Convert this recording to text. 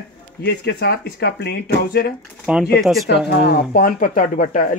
ये इसके साथ इसका प्लेन ट्राउजर है, ये पान पत्ता इसके साथ, हाँ, पान पत्ता दुपट्टा है।